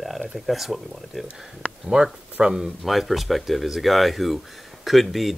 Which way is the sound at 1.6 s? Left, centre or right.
Centre.